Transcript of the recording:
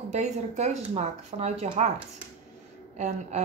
Betere keuzes maken vanuit je hart. En